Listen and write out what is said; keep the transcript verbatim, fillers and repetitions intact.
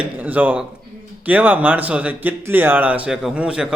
જો કેવા માણસો છે, કેટલી આળા છે કે હું છે.